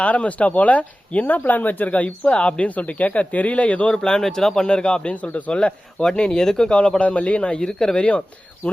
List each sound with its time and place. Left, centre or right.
0.0 s speech: left
2.6 s speech: left
3.9 s speech: centre
4.7 s speech: left
5.5 s speech: left
6.7 s speech: left
7.0 s speech: left
7.6 s speech: centre
7.9 s speech: left